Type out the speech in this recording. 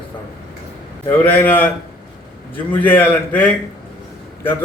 ఎవరైనా జిమ్ చేయాలంటే గత